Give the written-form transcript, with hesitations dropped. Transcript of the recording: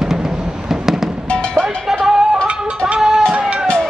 再稼働反対。